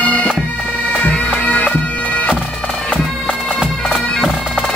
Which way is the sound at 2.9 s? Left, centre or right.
Left.